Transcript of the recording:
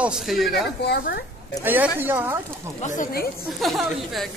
Scheren. Naar de barber. En jij ging jouw haar toch nog? Mag dat niet? Hou je bek.